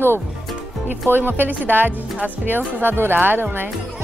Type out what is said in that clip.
Novo. E foi uma felicidade, as crianças adoraram, né?